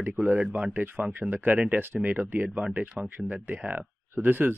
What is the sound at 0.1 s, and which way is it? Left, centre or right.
Speech, right.